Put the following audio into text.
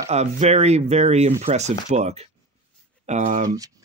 A very, very impressive book.